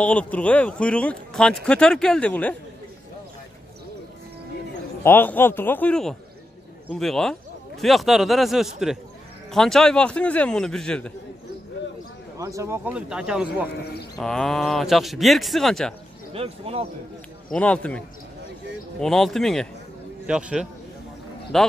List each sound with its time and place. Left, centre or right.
0.0 s speech: centre
5.0 s a man's voice: centre
12.4 s a man's voice: centre
16.3 s speech: right
17.5 s speech: centre